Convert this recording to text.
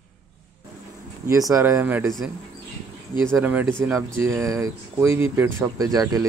ये सारा है मेडिसिन। ये सारा मेडिसिन आप कोई भी पेट शॉप पे जाके ले।